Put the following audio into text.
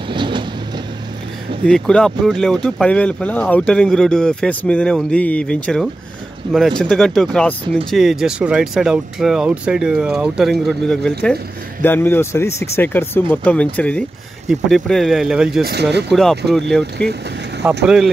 ఇది కూడా approved layout, 10,000 పొలం, outer ring road face మీదనే ఉంది ఈ వెంచరు. మన చింతగట్టు క్రాస్ నుంచి just right side out side outer ring road మీదకి వెళ్తే దాని మీద వస్తుంది. 6 ఏకర్స్ మొత్తం వెంచర్ ఇది. ఇప్పుడిప్పుడే లెవెల్ చేస్తున్నారు. కూడా అప్రూవ్డ్ లేఅవుట్కి అప్రూవ్డ్.